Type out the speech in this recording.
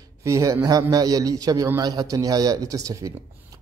فيه ما يلي، تابعوا معي حتى النهاية لتستفيدوا.